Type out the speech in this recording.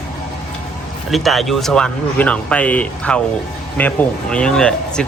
อลิตาอยู่สวรรค์พี่น้องไปเผาแม่ปุ่งอะไรยังแหละสิ